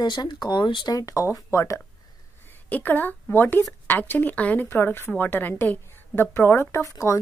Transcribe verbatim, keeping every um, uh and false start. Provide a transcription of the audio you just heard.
Constant of water. ఇక్కడ what is actually ionic product of water అంటే the product of.